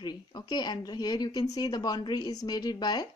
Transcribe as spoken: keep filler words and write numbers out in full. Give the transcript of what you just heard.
Okay, and here you can see the boundary is made it by.